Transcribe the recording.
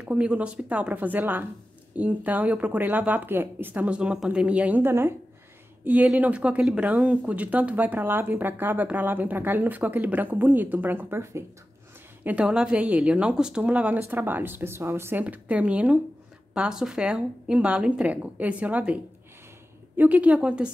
Comigo no hospital pra fazer lá. Então, eu procurei lavar, porque estamos numa pandemia ainda, né? E ele não ficou aquele branco, de tanto vai pra lá, vem pra cá, vai pra lá, vem pra cá, ele não ficou aquele branco bonito, branco perfeito. Então, eu lavei ele. Eu não costumo lavar meus trabalhos, pessoal. Eu sempre termino, passo o ferro, embalo, entrego. Esse eu lavei. E o que que aconteceu?